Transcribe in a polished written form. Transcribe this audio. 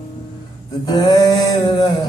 The day that I